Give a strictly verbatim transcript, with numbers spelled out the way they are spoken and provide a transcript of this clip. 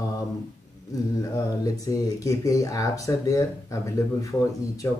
Um, uh, let's say K P I apps are there available for each of